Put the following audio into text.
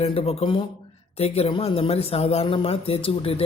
ரெண்டு பக்கமும் தேய்க்கிறோமோ அந்த மாதிரி சாதாரணமாக தேய்ச்சி விட்டுக்கிட்டே.